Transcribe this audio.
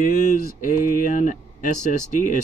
Is an SSD, a